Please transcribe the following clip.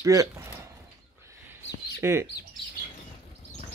E.